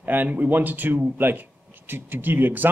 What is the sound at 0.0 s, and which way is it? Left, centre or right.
Speech, right.